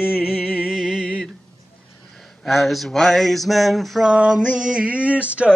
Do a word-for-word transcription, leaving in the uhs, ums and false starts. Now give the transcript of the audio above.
As wise men from the east.